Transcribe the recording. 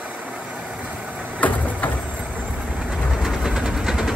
(no speech)